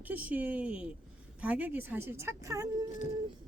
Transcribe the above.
마켓이 가격이 사실 착한.